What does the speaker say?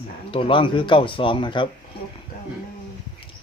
ตัวร่องคือ92นะครับ 691